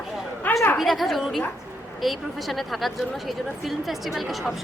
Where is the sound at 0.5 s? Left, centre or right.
Left.